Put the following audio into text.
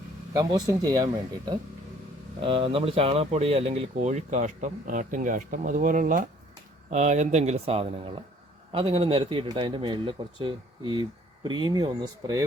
Composting ചെയ്യാൻ വേണ്ടിയിട്ട് നമ്മൾ ചാണകപ്പൊടി അല്ലെങ്കിൽ കോഴിക്കാഷ്ടം, ആട്ടിൻകാഷ്ടം അതുപോലുള്ള എന്തെങ്കിലും സാധനങ്ങൾ അതിങ്ങനെ നിരത്തിയിട്ടിട്ട് അതിന്റെ മേളിൽ കുറച്ച് ഈ പ്രീമിയം ഒന്ന് സ്പ്രേ.